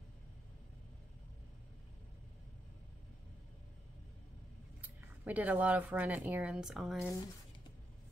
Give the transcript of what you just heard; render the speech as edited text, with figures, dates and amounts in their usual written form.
We did a lot of running errands on.